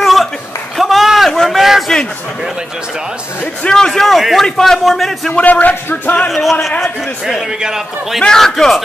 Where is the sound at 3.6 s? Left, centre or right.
Centre.